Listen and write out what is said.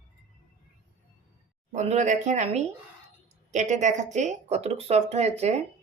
বন্ধুরা দেখেন, আমি কেটে দেখাচ্ছি কতটুকু সফট হয়েছে।